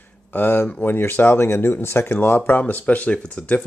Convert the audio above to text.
When you're solving a Newton's second law problem, especially if it's a difficult